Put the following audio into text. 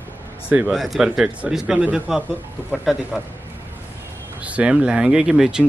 सही बात है, परफेक्ट। और इसका मैं देखो आपको दुपट्टा दिखाता हूँ, सेम लहंगे की मैचिंग।